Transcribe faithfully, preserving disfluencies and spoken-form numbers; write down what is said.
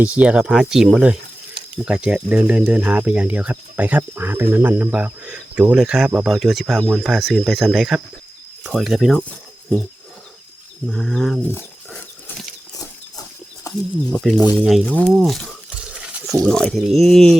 เคลียร์ครับหาจิ้มมาเลย มันก็จะเดินเดินเดินหาไปอย่างเดียวครับไปครับหาไปมันมันน้ำเบาโจเลยครับเบาโจสิพามวนผ้าซืนไปซ้ำไดครับ พออีกแล้วพี่น้องอืม มา อืมว่าเป็นหมูใหญ่ๆเนาะ ฝูหน่อยทีนี้